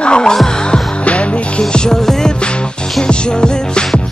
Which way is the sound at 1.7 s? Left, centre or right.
Left.